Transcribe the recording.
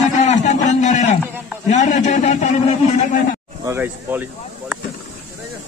हस्तान्तरण गरेर यहाँहरूलाई जोरदार ताली बजाइदिनु। Guys.